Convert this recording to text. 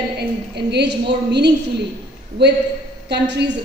Engage more meaningfully with countries.